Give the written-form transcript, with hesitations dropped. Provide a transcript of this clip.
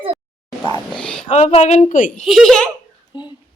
পাগল, আমার পাগল কই?